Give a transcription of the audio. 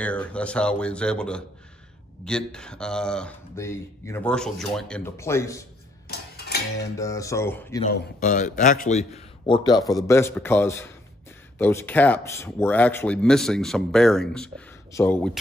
That's how we was able to get the universal joint into place. And so, you know, it actually worked out for the best because those caps were actually missing some bearings. So we